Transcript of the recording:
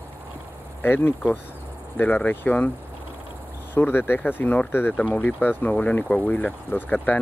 Étnicos de la región sur de Texas y norte de Tamaulipas, Nuevo León y Coahuila, los Catani.